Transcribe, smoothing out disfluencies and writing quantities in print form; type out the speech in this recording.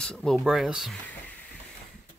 Little brass.